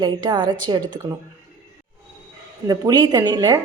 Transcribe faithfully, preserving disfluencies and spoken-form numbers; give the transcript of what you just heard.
லைட்டாக அரைச்சி எடுத்துக்கணும். இந்த புளி தண்ணியில்.